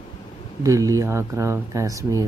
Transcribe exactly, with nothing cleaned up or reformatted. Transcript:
Delhi, Agra, Kashmir.